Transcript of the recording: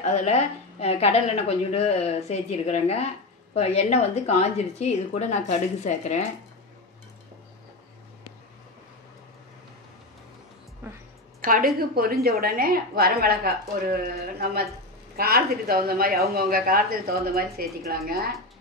அதில் கடலை எண்ணெய் கொஞ்சோண்டு சேர்த்திருக்கிறேங்க. இப்போ எண்ணெய் வந்து காஞ்சிருச்சு. இது கூட நான் கடுகு சேர்க்குறேன். கடுகு பொரிஞ்ச உடனே வரமிளகாய் ஒரு நம்ம காரத்துக்கு தகுந்த மாதிரி, அவங்கவுங்க காரத்துக்கு தகுந்த மாதிரி சேர்த்திக்கலாங்க.